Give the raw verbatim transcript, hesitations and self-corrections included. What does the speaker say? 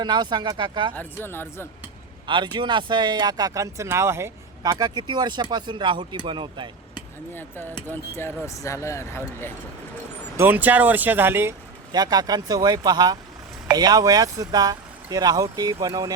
नाव सांगा काका. अर्जुन, अर्जुन. अर्जुन असं या काकांचं नाव आहे. काका, किती वर्षापासून राहोटी बनवताय? आम्ही आता दोन चार वर्ष झालं राहुल. दोन चार वर्ष झाली. या काकांचं वय पहा, या वयात सुद्धा ते राहोटी बनवण्या.